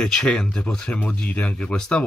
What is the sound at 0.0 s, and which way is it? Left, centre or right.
Speech, centre.